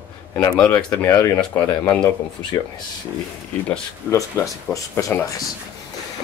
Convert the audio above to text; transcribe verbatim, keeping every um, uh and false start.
En armadura de exterminador y una escuadra de mando con fusiones y, y los, los clásicos personajes.